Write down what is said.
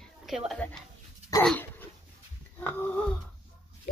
Okay, whatever.